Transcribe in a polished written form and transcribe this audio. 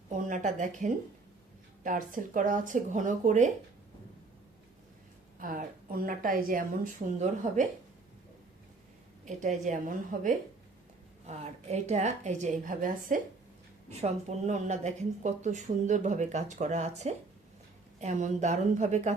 ওড়নাটা দেখেন টার্সেল করা আছে ঘন করে, আর ওড়নাটা এই যে এমন সুন্দর হবে, এটা এই যে এমন হবে, আর এটা এই যে এইভাবে আছে। সম্পূর্ণ ওড়না দেখেন কত সুন্দরভাবে কাজ করা আছে, এমন দারুণভাবে কাজ।